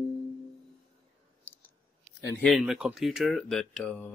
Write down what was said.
And here in my computer that